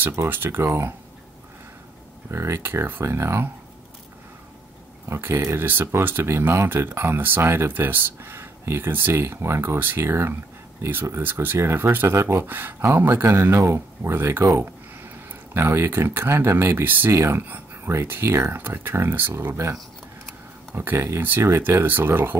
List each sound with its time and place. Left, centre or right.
0.0 s speech: right
2.3 s speech: right
5.0 s speech: right
5.7 s speech: right
15.5 s speech: right
17.1 s speech: right
21.2 s speech: right